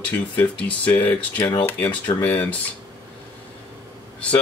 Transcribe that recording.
256, General Instruments.